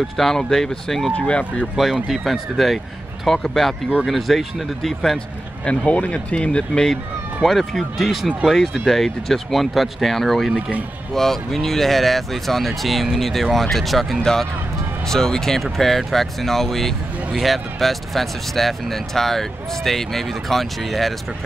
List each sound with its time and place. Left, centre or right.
0.2 s speech: centre
1.1 s speech: left
1.8 s speech: centre
5.7 s speech: left
7.4 s speech: centre